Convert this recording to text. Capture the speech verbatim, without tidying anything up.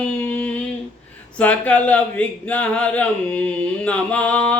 సకల విఘ్నహరం నమా.